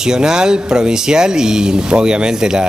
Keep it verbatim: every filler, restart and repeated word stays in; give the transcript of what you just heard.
Nacional, provincial y obviamente la